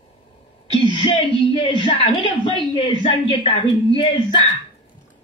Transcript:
Kizengi yeza, nge ke vrai yeza, nge Karine yeza.